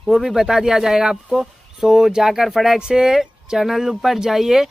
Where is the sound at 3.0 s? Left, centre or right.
Centre.